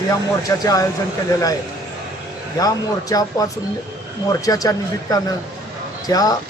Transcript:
या मोर्चाचे आयोजन केलेलं आहे. या मोर्चाच्या निमित्तानं ज्या